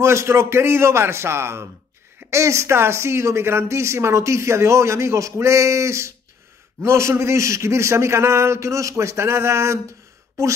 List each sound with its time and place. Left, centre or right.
0.0 s a man's voice: right